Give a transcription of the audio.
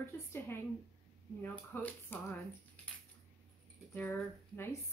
Just to hang, you know, coats on. But they're nice.